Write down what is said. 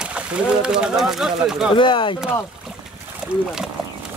ভাই।